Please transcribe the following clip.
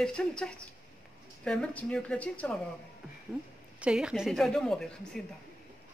حتى لتحت، فيها من 38 حتى 44. حتى هي 50 درهم. يعني فيها deux modèles، 50 درهم.